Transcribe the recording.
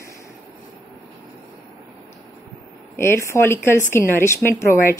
Hair ఫాలికల్స్కి nourishment provide.